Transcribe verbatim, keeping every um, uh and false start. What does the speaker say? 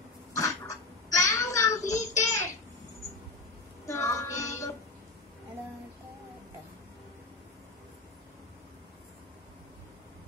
Ma'am, completed. Okay.